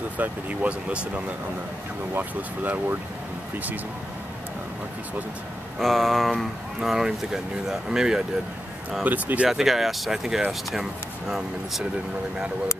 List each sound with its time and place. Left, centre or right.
0.2 s speech: right
2.1 s speech: right
5.8 s speech: centre
6.3 s speech: centre
9.0 s speech: right
9.5 s speech: centre